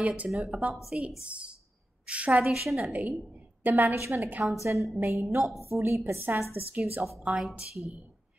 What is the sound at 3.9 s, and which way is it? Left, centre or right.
Speech, right.